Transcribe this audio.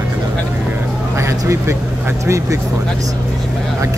I had three big fathers.